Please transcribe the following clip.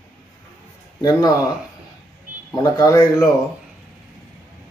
నిన్న మన కాలేజీలో.